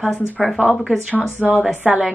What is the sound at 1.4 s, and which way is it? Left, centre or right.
Speech, centre.